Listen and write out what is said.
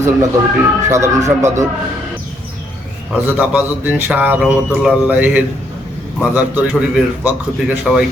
পরিচালনা কমিটির সাধারণ সম্পাদক হযরত আফাজউদ্দিন শাহ রহমতুল্লাহ আলাইহির মাজার শরীফের পক্ষ থেকে সবাই।